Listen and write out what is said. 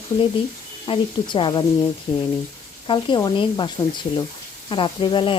খুলে দিই আর একটু চা বানিয়ে খেয়ে নিই। কালকে অনেক বাসন ছিল, আর রাত্রেবেলা।